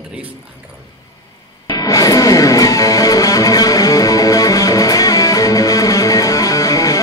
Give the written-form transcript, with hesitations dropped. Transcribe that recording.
Riff and Roll.